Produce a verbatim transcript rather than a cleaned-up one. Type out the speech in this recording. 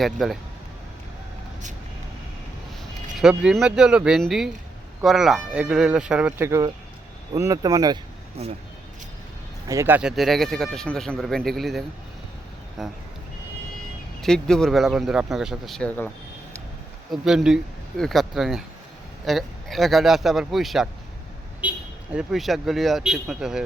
বলে। সবজির মধ্যে হলো ভেন্ডি, করলা, এগুলো হলো সর্বের থেকে উন্নত মানের। মানে এই যে গাছে ধরে গেছে কত সুন্দর সুন্দর ভেন্ডিগুলি দেখেন। হ্যাঁ, ঠিক দুপুরবেলা বন্ধুরা আপনাদের সাথে শেয়ার করলাম ভেন্ডি কাতরা নিয়ে। এখানে আছে আবার পুঁই শাক, এই যে পুঁই শাকগুলি ঠিক মতো হয়ে।